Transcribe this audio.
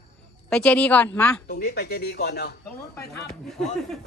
ไปเจดีย์ก่อนมา ตรงนี้ไปเจดีย์ก่อนเนาะ ตรงนู้นไปถ้ำ